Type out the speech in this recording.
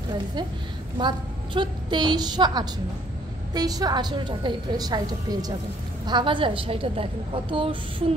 প্রাইসে মাত্র 2318, 2318 টাকা এই শাড়িটা পেয়ে যাবেন। ভাবা যায় শাড়িটা দেখেন কত সুন্দর।